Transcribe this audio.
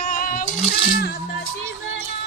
उन्हात शिजला.